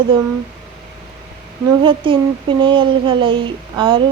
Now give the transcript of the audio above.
நுகத்தின் பிணையல்களை.